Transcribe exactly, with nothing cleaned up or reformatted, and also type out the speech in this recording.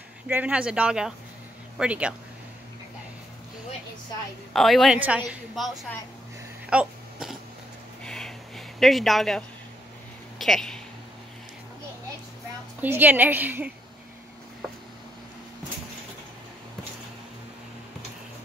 Draven has a doggo. Where'd he go? He went inside. Oh, he went inside. Oh. There's a doggo. Okay. I'm getting extra. He's getting there.